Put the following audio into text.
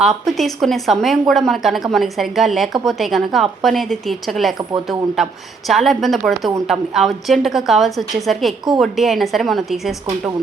అప్పు తీసుకునే సమయం కూడా మనకి సరిగ్గా లేకపోతే కనుక అప్పు అనేది తీర్చలేకపోతూ ఉంటాం, చాలా ఇబ్బంది పడుతూ ఉంటాం. అర్జెంటుగా కావాల్సి వచ్చేసరికి ఎక్కువ వడ్డీ అయినా సరే మనం తీసేసుకుంటూ ఉంటాం.